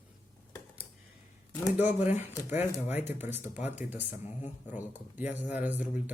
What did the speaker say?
Ну і добре, тепер давайте приступати до самого ролику. Я зараз зроблю.